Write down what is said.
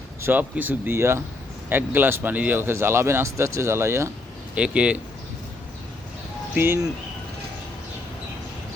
সব কিছু দিয়া এক গ্লাস পানি দিয়ে ওকে জ্বালাবেন, আস্তে আস্তে জ্বালাইয়া একে 3।